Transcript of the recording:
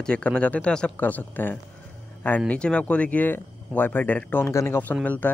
Check करना चाहते हैं तो ऐसा आप कर सकते हैं। एंड नीचे में आपको देखिए wifi direct on करने का ऑप्शन मिलता है।